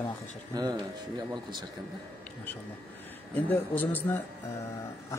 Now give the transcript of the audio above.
Amal qilishar ekan. Ha, shunga amal qilishar ekanda. Mashalloh. Endi o'zimizni.